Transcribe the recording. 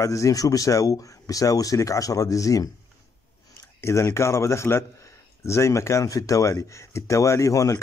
دزيم شو بيساووا؟ بيساووا سلك 10 دزيم. إذا الكهرباء دخلت زي ما كان في التوالي. التوالي هون.